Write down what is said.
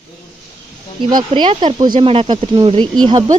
ಇವಾಗ ಪ್ರಿಯಾಕರ್ ಪೂಜೆ ಮಾಡಾಕತ್ರಿ ನೋಡ್ರಿ. ಈ ಹಬ್ಬದ.